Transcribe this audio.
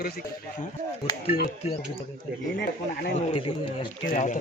ಬುತ್ತಿ ಬುತ್ತಿ ಎಷ್ಟು ಯಾವ.